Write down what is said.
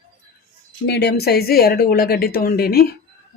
Medium size ಎರಡು ಉಳ್ಳಾಗಡ್ಡಿ ತೊಗೊಂಡೀನಿ.